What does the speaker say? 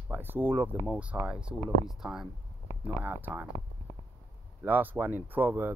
But it's all of the Most High, it's all of His time, not our time. Last one in Proverbs.